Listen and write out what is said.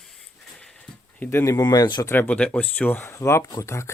Єдиний момент, що треба буде ось цю лапку, так.